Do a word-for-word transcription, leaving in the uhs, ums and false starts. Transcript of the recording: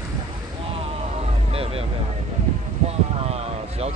哇，没有没有没有没有，哇，小。